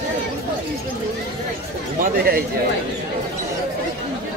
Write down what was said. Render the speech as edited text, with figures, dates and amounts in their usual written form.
ঘুমাতে যাইছে।